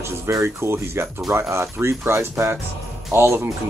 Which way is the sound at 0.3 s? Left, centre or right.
Right.